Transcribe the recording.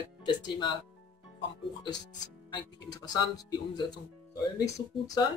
Das Thema vom Buch ist eigentlich interessant, die Umsetzung soll nicht so gut sein.